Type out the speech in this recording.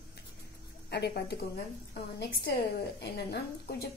அப்படியே பார்த்துக்கோங்க. நெக்ஸ்ட்டு என்னென்னா கொஞ்சம்